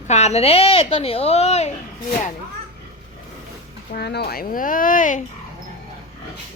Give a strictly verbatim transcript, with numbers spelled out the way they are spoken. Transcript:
ขาดเลยเด้ตัวนี้โอ้ยเนี่ยนี่ มาหน่อยมึงเอ้ย